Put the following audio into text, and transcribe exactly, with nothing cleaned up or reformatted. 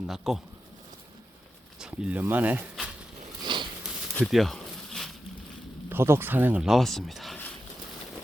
끝났고 참 일 년 만에 드디어 더덕 산행을 나왔습니다.